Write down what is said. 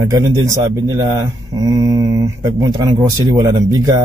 Ganun din sabi nila, pag pumunta ka ng grocery, wala nang bigas.